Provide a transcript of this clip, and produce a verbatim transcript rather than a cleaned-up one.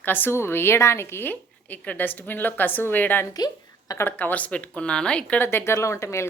కసువు వేయడానికి, ఇక్కడ డస్ట్బిన్లో కసువు వేయడానికి అక్కడ కవర్స్ పెట్టుకున్నాను. ఇక్కడ దగ్గరలో ఉంటే మేలు.